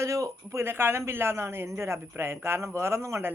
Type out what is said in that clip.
ഒരു പിന്നെ കഴമ്പില്ല എന്നാണ് എന്റെ ഒരു അഭിപ്രായം. കാരണം വേറൊന്നും കൊണ്ടല്ല.